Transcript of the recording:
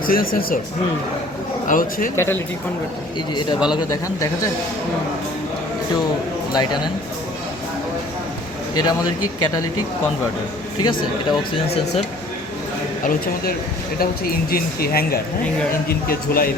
Oxygen sensor. আর হচ্ছে catalytic converter. এই যে এটা ভালো করে দেখান, দেখা যায়? একটু লাইট আনেন। এটা আমাদের কি ক্যাটালিটিক কনভার্টার, ঠিক আছে? এটা অক্সিজেন সেন্সর। আর হচ্ছে আমাদের এটা হচ্ছে ইঞ্জিন কি হ্যাঙ্গার, হ্যাঁ, ইঞ্জিনকে ঝোলাই।